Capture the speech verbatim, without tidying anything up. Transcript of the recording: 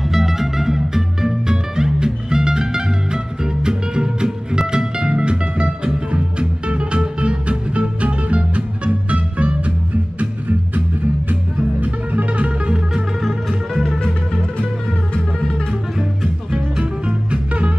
(no speech)